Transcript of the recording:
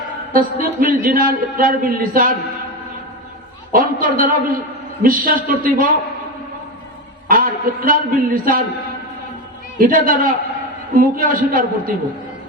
তাসদিক বিল জিনান, ইকরার বিল লিসান, অন্তর দ্বারা বিশ্বাস করতেইব, আর ইকরার বিল লিসান এটা দ্বারা মুখে অস্বীকার করতেইব।